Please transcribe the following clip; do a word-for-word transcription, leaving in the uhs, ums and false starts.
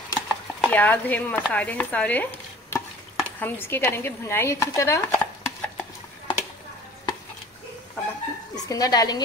प्याज है, मसाले हैं सारे। हम इसके करेंगे भुनाई अच्छी तरह। अब इसके अंदर डालेंगे।